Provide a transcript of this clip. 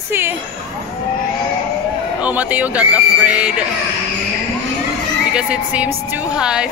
See. Oh, Mateo got afraid because it seems too high.